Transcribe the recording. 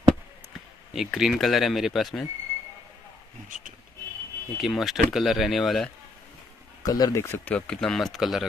एक green colour है मेरे पास में, एक ये मस्टर्ड कलर रहने वाला है। कलर देख सकते हो आप कितना मस्त कलर।